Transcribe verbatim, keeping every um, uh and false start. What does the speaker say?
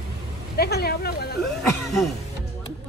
Déjale hablar, Guadalupe.